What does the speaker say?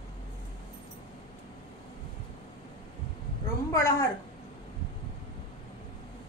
ரொம்ப அழகாக இருக்கும்.